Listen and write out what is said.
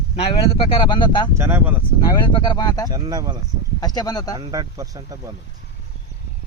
ನಾವ್ ಹೇಳಿದ ಪ್ರಕಾರ ಬಂದತ್ತ? ಚೆನ್ನಾಗಿ ಬಂದದ ಸರ್. ನಾವ್ ಹೇಳಿದ ಪ್ರಕಾರ ಬಂದತ್ತ? ಚೆನ್ನಾಗಿ ಬಂದದ ಸರ್. ಅಷ್ಟೇ ಬಂದತ್ತ? 100% ಬಂದದ.